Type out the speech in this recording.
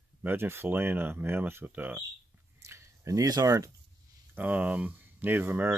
Imagine filleting a mammoth with that. And these aren't Native American.